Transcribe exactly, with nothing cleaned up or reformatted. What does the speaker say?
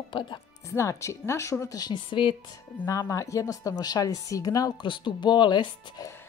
Opada. Znači, naš unutrašnji svet nama jednostavno šalje signal kroz tu bolest.